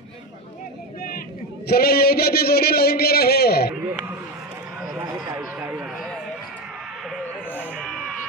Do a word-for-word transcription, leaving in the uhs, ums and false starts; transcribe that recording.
चला, येऊ द्या, ती जोडी लाईन क्लिअर आहे.